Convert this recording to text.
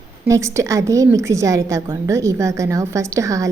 Next ಅದೇ mixie ಜಾರಿ ತಗೊಂಡು ಇವಾಗ ನಾವು ಫಸ್ಟ್ ಹಾಲು.